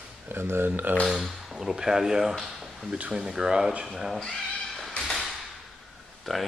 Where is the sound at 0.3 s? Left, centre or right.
Right.